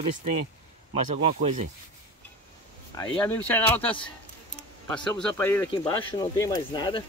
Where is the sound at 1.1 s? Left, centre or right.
Right.